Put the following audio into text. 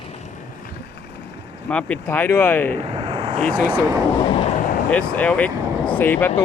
มาปิดท้ายด้วย Isuzu SLX 4 ประตู